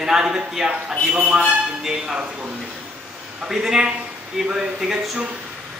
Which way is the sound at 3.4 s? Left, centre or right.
Centre.